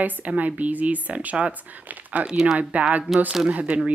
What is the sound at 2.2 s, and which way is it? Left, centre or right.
Speech, centre.